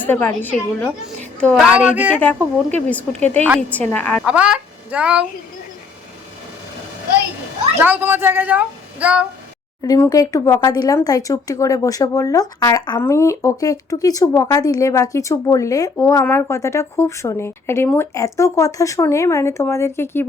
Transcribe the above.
পারি সেগুলো। তো আর এইদিকে দেখো বোনকে বিস্কুট খেতেই দিচ্ছে না। আর আবার যাও যাও তোমার জায়গায় যাও যাও। রিমুকে একটু বকা দিলাম, তাই চুপটি করে বসে পড়লো। আর আমি ওকে একটু কিছু বকা দিলে বা কিছু বললে ও আমার কথাটা খুব শোনে। রিমু এত কথা শোনে, মানে তোমাদেরকে কি।